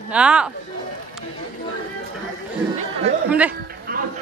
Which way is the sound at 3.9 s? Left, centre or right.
Right.